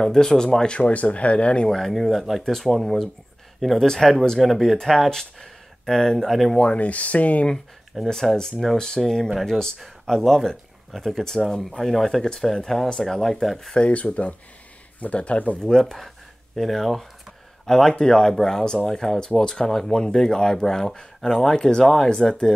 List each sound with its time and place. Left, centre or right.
0.0 s speech: centre
1.7 s speech: centre
6.6 s speech: left
8.0 s speech: centre
13.7 s speech: left
15.6 s speech: centre